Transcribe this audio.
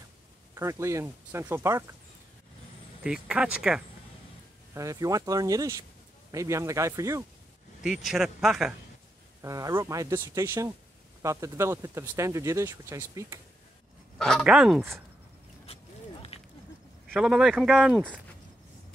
Currently in Central Park. די קאטשקע. If you want to learn Yiddish, maybe I'm the guy for you. די טשערעפאכע. I wrote my dissertation about the development of standard Yiddish, which I speak. א גאנז! שלום עליכם גאנז!